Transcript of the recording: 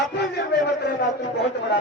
आपण जर मेहनत रहना, तू बहुत बड़ा।